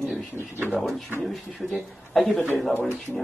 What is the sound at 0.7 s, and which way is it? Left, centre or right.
Speech, centre.